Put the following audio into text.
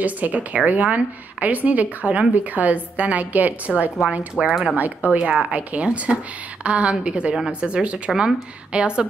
Just take a carry-on. I just need to cut them because then I get to like wanting to wear them and I'm like, oh yeah, I can't, because I don't have scissors to trim them. I also